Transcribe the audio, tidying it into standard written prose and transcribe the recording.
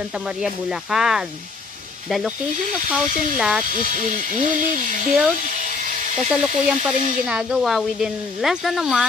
Santa Maria, Bulacan. The location of house and lot is in newly built, kasalukuyan pa rin ginagawa within less than a month.